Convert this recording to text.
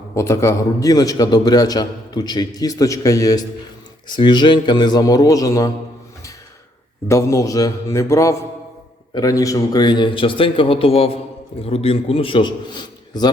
Отака грудиночка добряча, тут ще й кісточка є. Свіженька, не заморожена. Давно вже не брав. Раніше в Україні частенько готував грудинку. Ну що ж, зараз.